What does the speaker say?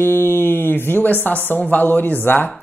viu essa ação valorizar.